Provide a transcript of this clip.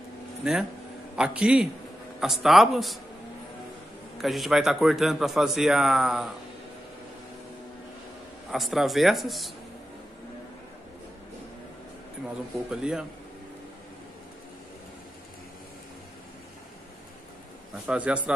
Né? Aqui as tábuas que a gente vai estar cortando para fazer as travessas. Tem mais um pouco ali, ó. Vai fazer as